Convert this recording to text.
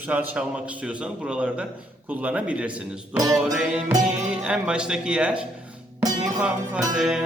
Çalmak istiyorsanız buralarda kullanabilirsiniz. Do, re, mi en baştaki yer. Mi, fa, fa, re.